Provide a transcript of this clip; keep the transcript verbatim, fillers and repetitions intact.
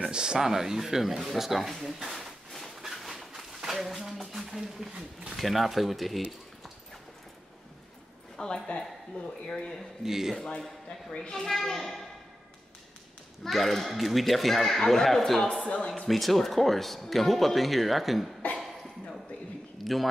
A sauna, you feel me? Let's go. Arizona, you can play with the heat. Cannot play with the heat. I like that little area. Yeah. Put like decorations there. Gotta, we definitely have, would have to. Me too, of course. Can hoop up in here. I can. No, baby. Do my.